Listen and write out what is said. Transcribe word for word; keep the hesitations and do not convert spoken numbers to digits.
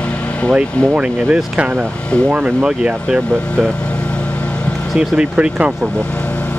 Late morning, it is kind of warm and muggy out there, but uh, seems to be pretty comfortable.